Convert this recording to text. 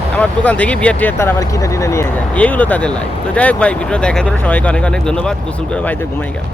আমার দোকান থেকে বিয়ার টিয়ার তারা আবার কিনে টিনে নিয়ে যায়। এইগুলো তাদের লাইফ। তো যাই হোক ভাই, ভিডিও দেখার জন্য সবাইকে অনেক অনেক ধন্যবাদ। গোসল করে বাড়িতে ঘুমাই গেল।